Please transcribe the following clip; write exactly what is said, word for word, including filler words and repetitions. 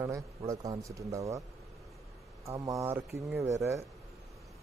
ആണ് ഇവിടെ കാണിച്ചിട്ടുണ്ടാവുക. ആ മാർക്കിങ് വരെ.